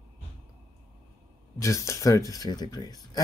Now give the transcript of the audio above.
Just 33 degrees.